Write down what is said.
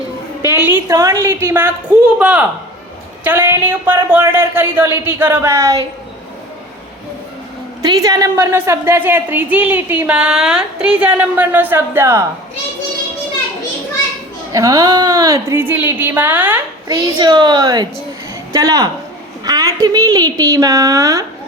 પહેલી ત્રણ લીટીમાં ખૂબ. ચલો, એની ઉપર બોર્ડર કરી દો, લીટી કરો ભાઈ. ત્રીજા નંબરનો શબ્દ છે, ત્રીજી લીટીમાં ત્રીજા નંબરનો શબ્દ. હા, ત્રીજી લીટીમાં ત્રીજો જ. ચલો, આઠમી લીટીમાં.